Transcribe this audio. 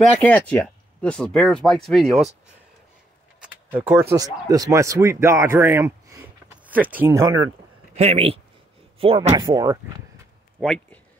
Back at you. This is Bears Bikes Videos. Of course, this is my sweet Dodge Ram 1500 Hemi 4x4 white.